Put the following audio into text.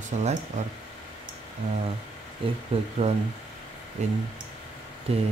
Select or if background in the.